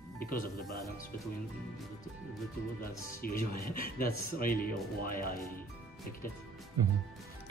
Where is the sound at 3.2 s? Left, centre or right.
Left.